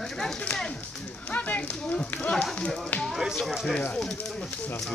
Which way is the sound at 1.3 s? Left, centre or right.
Left.